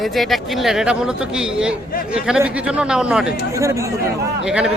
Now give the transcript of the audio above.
এই যে এটা কিনলেন, এটা মূলত কি এখানে বিক্রির জন্য না অন্য হাটে? এখানে বিক্রি করবো। এখানে।